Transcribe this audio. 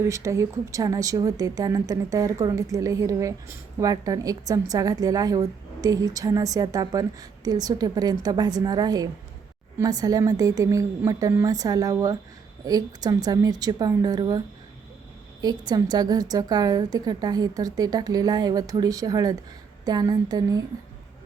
चविष्टही खूप छान अशी होते. त्यानंतर तयार करून घेतलेले हिरवे वाटण 1 चमचा घातलेला आहे व तेही छान असे आता आपण तेल सुटेपर्यंत भाजणार आहे. मसाल्यामध्ये इथे मी मटण मसाला व 1 चमचा मिरची पावडर व 1 चमचा घरचं काळं तिखट आहे तर ते टाकलेलं आहे व थोडीशी हळद. त्यानंतर.